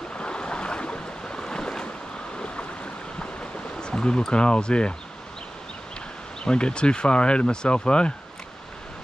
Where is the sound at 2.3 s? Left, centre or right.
Left.